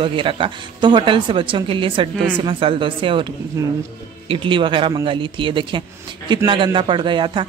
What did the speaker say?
वगैरह का। तो होटल से बच्चों के लिए सेट डोसे, मसाला डोसे और इडली वगैरह मंगा ली थी। ये देखें कितना गंदा पड़ गया था।